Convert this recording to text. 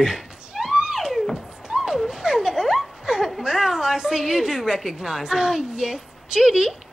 James! Oh, hello. Well, I see you do recognise him. Oh, yes. Judy.